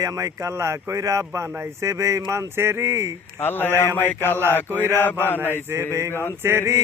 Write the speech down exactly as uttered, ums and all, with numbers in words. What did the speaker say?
আমায় কালা কইরা বানাইছে বেঈমান সেরি। আল্লাহ আমায় কালা কইরা বানাইছে বেঈমান সেরি।